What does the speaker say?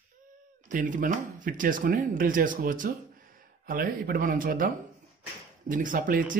దీనికి మనం ఫిట్ చేసుకుని డ్రిల్ చేసుకోవచ్చు. అలాగే ఇప్పుడు మనం చూద్దాం, దీనికి సప్లై ఇచ్చి.